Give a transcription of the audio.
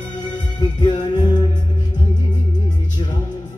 Gönül hicran.